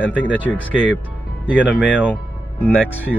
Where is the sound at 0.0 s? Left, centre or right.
Left.